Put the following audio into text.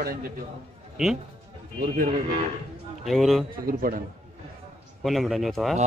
ఎవరు? Chigurupadu. Phone number అని చెప్తావా?